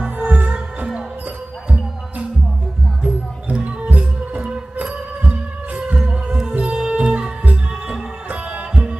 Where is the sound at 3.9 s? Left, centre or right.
Right.